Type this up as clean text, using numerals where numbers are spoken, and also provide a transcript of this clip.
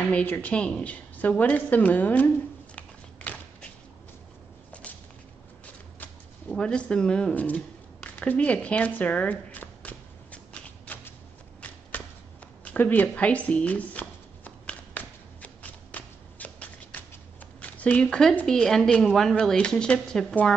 A major change. So what is the moon? What is the moon? Could be a Cancer. Could be a Pisces. So you could be ending one relationship to form